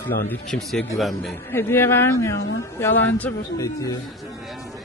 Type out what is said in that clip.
Falan deyip kimseye güvenmeyin. Hediye vermiyor ama. Yalancı bu. Hediye.